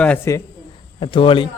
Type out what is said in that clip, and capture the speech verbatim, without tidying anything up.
છે આ ધોળી.